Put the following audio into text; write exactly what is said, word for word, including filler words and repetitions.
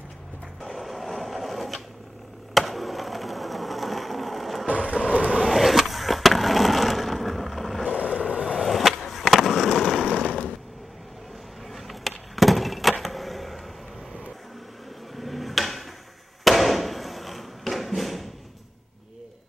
Yeah.